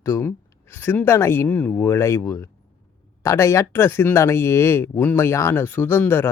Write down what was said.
சிந்தனையின் விளைவு. தடையற்ற சிந்தனையே உண்மையான சுதந்திர.